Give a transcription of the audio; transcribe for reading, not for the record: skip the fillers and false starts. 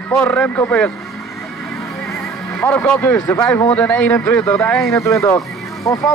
Voor Remco Peers. Maar op kop dus de 521, de 21 van.